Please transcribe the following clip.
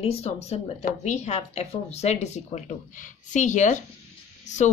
Thompson method, we have f of z is equal to, see here, so